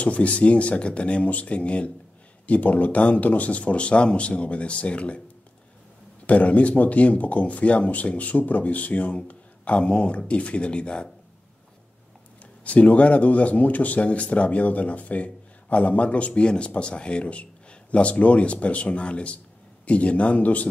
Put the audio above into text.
Suficiencia que tenemos en Él y por lo tanto nos esforzamos en obedecerle. Pero al mismo tiempo confiamos en su provisión, amor y fidelidad. Sin lugar a dudas, muchos se han extraviado de la fe al amar los bienes pasajeros, las glorias personales y llenándose.